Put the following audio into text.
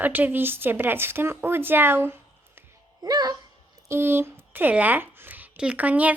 Oczywiście brać w tym udział. No i tyle. Tylko nie